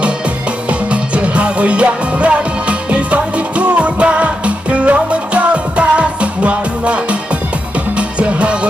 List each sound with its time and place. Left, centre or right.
0.8 s music: right
8.2 s music: right